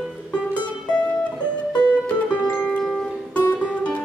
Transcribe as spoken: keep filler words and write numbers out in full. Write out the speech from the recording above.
(no speech)